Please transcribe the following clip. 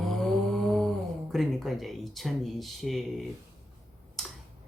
오. 그러니까 이제 2020.